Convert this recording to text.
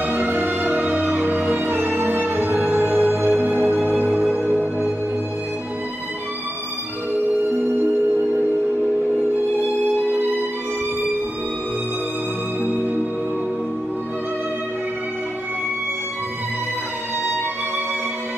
(no speech)